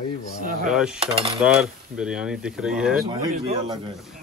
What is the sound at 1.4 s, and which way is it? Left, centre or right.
Speech, centre.